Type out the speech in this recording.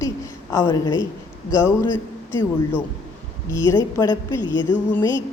அவர்களை கௌரவித்துள்ளோம். இறைப்படைப்பில் எதுவுமே.